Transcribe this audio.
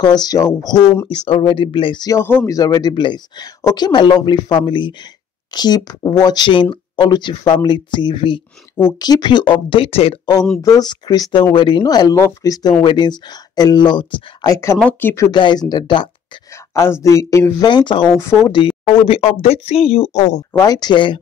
Because your home is already blessed. Your home is already blessed. Okay, my lovely family, keep watching Oluchi Family TV. We'll keep you updated on this Christian wedding. You know, I love Christian weddings a lot. I cannot keep you guys in the dark. As the events are unfolding, I will be updating you all right here.